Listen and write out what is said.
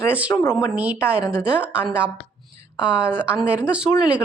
Rest room ரொம்ப நீட்டாக இருந்தது. அந்த இருந்த சூழ்நிலைகள்.